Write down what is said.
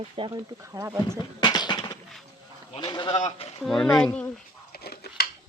এখন একটু খারাপ আছে। মর্নিং।